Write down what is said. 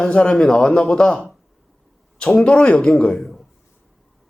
한 사람이 나왔나 보다 정도로 여긴 거예요.